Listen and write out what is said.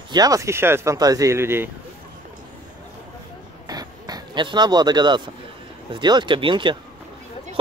Я восхищаюсь фантазией людей. Это же надо было догадаться. Сделать кабинки.